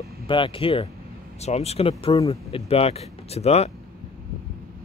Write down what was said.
Back here. So I'm just going to prune it back to that.